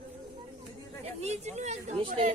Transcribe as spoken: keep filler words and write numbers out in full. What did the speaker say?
নিচে।